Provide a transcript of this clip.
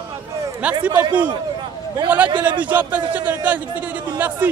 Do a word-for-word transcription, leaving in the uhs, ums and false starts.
Merci beaucoup. Congolais Télévision, pèse chef de l'État, merci.